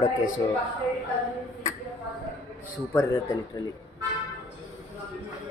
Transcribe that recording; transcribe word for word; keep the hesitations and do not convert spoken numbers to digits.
So super ಇರುತ್ತೆ literally.